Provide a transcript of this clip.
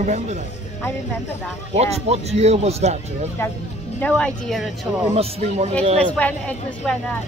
Remember that? I remember that. What year was that? You know? No idea at all. It must have been one of the. It was when.